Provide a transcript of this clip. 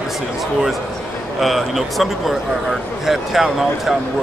As far as, you know, some people have talent, all the talent in the world.